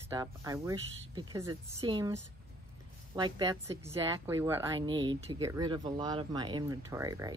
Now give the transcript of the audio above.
Up. I wish, because it seems like that's exactly what I need to get rid of a lot of my inventory right